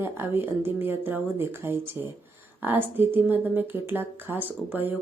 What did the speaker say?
આવી અંતિમ યાત્રાઓ દેખાય છે. આ સ્થિતિમાં તમે કેટલાક ખાસ ઉપાયો.